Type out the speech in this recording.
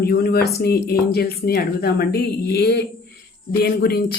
యూనివర్స్ని, ఏంజల్స్ని అడుగుదామండి, దేని గురించి.